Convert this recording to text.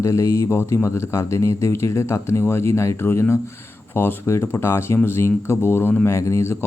دے لئی بہت ہی مدد کردے نیں۔ اس دے وچ جیہڑے تت نیں اوہ ہے جی nitrogen، phosphate, potassium, zinc, boron, manganese.